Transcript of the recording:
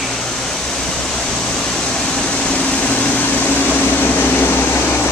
(no speech)